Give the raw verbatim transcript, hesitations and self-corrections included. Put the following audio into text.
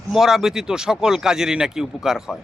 মরা ব্যতীত সকল কাজেরই নাকি উপকার হয়।